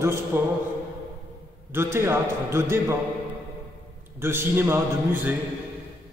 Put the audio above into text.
De sport, de théâtre, de débat, de cinéma, de musée.